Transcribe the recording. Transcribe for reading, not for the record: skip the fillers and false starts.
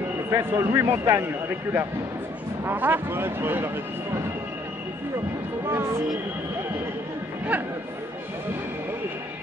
Le peintre Louis Montagne a vécu là. Ah ah. Merci.